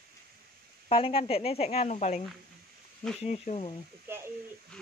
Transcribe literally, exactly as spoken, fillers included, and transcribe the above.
Paling kan dekne sik nganu paling nyusu-nyusu. Dikei.